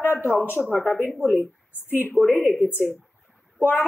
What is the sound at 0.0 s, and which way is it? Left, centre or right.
A woman's voice, left.